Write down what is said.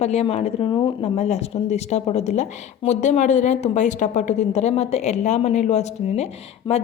ಪಲ್ಯ ಮಾಡಿದ್ರೂ ನಮ್ಮಲ್ಲಿ ಅಷ್ಟೊಂದು ಇಷ್ಟಪಡೋದಿಲ್ಲ. ಮುದ್ದೆ ಮಾಡಿದ್ರೆ ತುಂಬ ಇಷ್ಟಪಟ್ಟು ತಿಂತಾರೆ. ಮತ್ತು ಎಲ್ಲ ಮನೇಲೂ ಅಷ್ಟೇ.